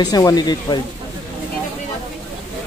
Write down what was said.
Price niya 1885.